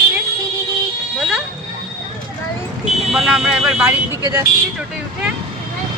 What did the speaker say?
বলো বলো, আমরা এবার বাড়ির দিকে যাচ্ছি টোটোয় উঠে।